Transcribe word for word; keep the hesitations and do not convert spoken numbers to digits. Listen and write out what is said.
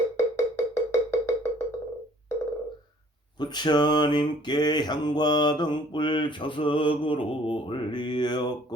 부처님께 향과 등불 조석으로 올리었고.